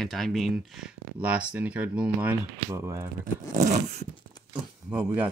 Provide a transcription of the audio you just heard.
Time being last in the character line, but whatever. Well, we got.